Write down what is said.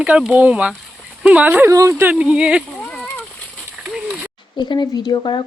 এখানকার বৌমা মাথা ঘোমটা নিয়ে। এখানে ভিডিও করার।